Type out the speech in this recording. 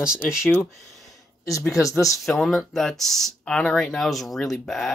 This issue is because this filament that's on it right now is really bad.